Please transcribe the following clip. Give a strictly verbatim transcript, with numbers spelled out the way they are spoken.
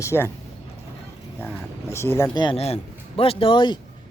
Yan. Yan. May sealant na yan. Ayan. Boss Doy!